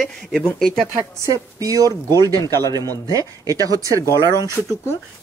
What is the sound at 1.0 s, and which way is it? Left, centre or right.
Speech, right.